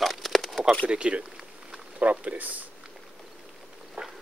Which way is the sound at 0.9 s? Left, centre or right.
Right.